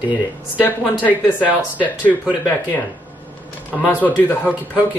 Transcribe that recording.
Did it. Step one, take this out. Step two, put it back in. I might as well do the hokey pokey.